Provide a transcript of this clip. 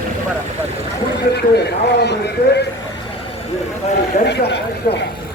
8 4ஆம் பரிசு.